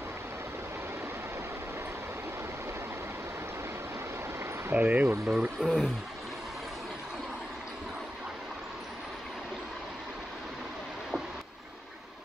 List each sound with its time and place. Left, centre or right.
4.6 s speech: right
5.3 s speech: centre